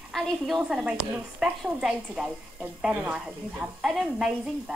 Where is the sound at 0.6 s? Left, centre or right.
Centre.